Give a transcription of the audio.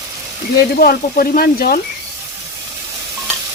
দিয়ে দেবো অল্প পরিমাণ জল।